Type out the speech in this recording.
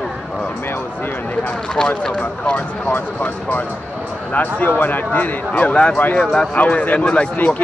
The mayor was here and they had carts over carts, carts, carts, carts. Last year when I did it, Yeah, last year it I was able to ended like 2 sneak.